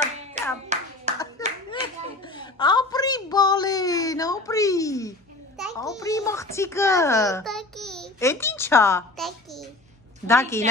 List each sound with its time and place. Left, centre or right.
0.4 s hands: centre
1.1 s clapping: centre
2.2 s a sound: centre
10.2 s a woman's voice: centre